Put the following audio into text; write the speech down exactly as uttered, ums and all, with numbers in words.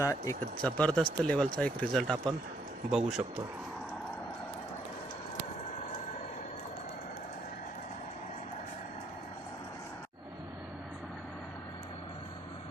एक जबरदस्त लेवलचा एक रिझल्ट आपण बघू शकतो.